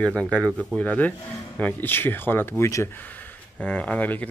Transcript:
Yerdan горелка qo'yiladi. Demak, ichki holati bo'yicha aniqlik.